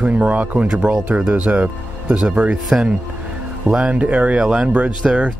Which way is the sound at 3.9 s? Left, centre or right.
Right.